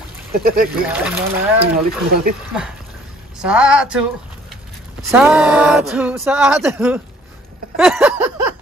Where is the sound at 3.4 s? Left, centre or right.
Centre.